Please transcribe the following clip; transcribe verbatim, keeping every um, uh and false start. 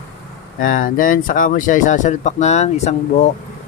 Ayan. Then, saka mo siya isasalpak ng isang buo.